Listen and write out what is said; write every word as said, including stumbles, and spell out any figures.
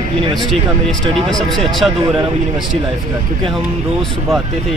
University का, मेरी study का सबसे अच्छा दौर है ना, वो यूनिवर्सिटी लाइफ का, क्योंकि हम रोज़ सुबह आते थे।